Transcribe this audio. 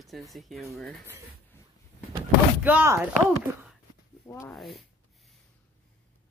Sense of humor. Oh God! Oh God! Why?